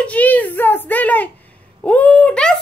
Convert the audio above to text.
Jesus. They like, ooh, that's